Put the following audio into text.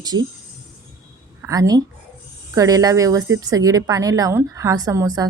आणि कडेला व्यवस्थित सगळीकडे पाणी लावून हा समोसा.